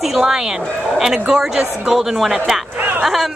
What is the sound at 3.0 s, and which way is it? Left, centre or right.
Speech, centre.